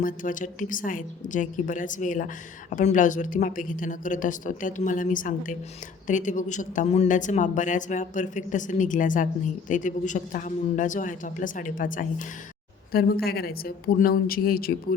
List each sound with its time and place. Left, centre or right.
0.0 s speech: left